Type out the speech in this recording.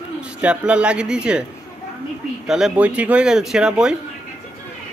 Stapler লাগিয়ে দিয়েছে, তাহলে বই ঠিক হয়ে গেছে, ছেঁড়া বই।